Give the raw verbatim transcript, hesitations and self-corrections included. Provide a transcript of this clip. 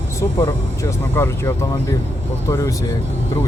Супер, чесно кажучи, автомобіль, повторюся, як другий.